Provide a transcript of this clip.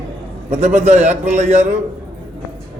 పెద్ద పెద్ద యాక్టర్లు అయ్యారు.